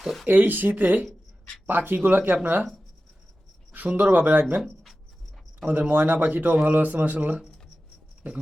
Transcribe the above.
তো এই শীতে পাখিগুলোকে আপনারা সুন্দরভাবে রাখবেন। আমাদের ময়না পাখিটাও ভালো আছে মাশাআল্লাহ। দেখুন।